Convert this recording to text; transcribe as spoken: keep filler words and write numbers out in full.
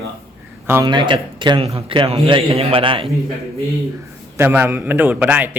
ห้องนั้นกับเครื่องเครื่องของเอื้อยก็ยังบ่ได้ มีแบบนี้ แต่ว่ามันดูดบ่ได้.